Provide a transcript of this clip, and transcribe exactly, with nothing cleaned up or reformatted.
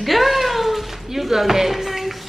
Girl, you go next.